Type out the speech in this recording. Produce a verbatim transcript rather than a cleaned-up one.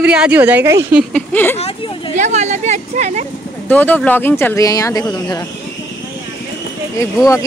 आज ही हो जाएगा। आज ही हो जाएगा। ये वाला भी अच्छा है ना। दो दो व्लॉगिंग चल रही है यहाँ, देखो तुम जरा। एक बुआ की।